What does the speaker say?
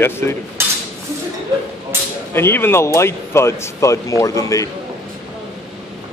Yes, they do. And even the light thuds thud more than they.